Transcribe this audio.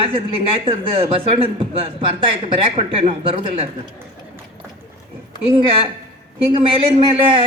ಸಮಾಜದ ಲಿಂಗಾಯತರದ್ದು ಬಸವಣ್ಣನ ಸ್ಪರ್ಧೆ ಆಯ್ತು, ಬರ್ಯಾಕ ಹೊಂಟೇವಿ ನಾವು, ಬರುದಿಲ್ಲ ಅದು. ಹಿಂಗೆ ಹಿಂಗೆ ಮೇಲಿನ ಮೇಲೆ.